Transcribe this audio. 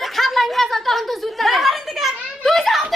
খাবলাই নিয়ে যাও তখন তো জুতা। তুই যাও।